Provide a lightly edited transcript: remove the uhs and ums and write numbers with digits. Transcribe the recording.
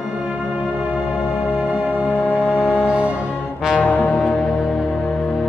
(no speech)